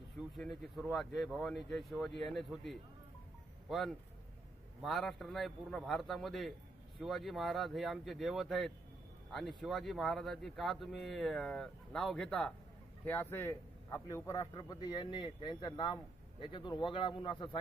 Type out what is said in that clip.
शिवसेनेची सुरुवात जय भवानी जय शिवाजी यानेच होती, पण महाराष्ट्र नाही, पूर्ण भारतामध्ये शिवाजी महाराज हे आमचे दैवत आहेत आणि शिवाजी महाराजाची का तुम्ही नाव घेता, हे असे आपले उपराष्ट्रपती यांनी त्यांचं नाम याच्यातून वगळा म्हणून असं.